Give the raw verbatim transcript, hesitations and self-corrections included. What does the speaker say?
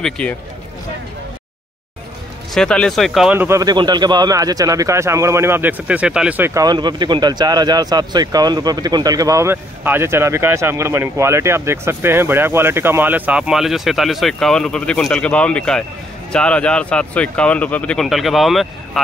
बिकी है। सैंतालीस सौ इक्यावन रुपये प्रति क्विंटल के भाव में आज चना बिका है शामगढ़ मंडी में। आप देख सकते हैं सैंतालीस सौ इक्यावन रुपये प्रति क्विंटल, चार हजार सात सौ इक्यावन रुपये प्रति क्विंटल के भाव में आज चना बिका है शामगढ़ मंडी में। क्वालिटी आप देख सकते हैं, बढ़िया क्वालिटी का माल है, साफ माल है जो सैंतालीस सौ इक्यावन रुपये प्रति क्विंटल के भाव में बिका है। चार हजार सात सौ इक्यावन रुपये प्रति क्विंटल के भाव में।